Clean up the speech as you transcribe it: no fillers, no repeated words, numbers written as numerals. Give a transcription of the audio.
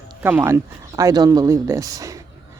Come on, I don't believe this.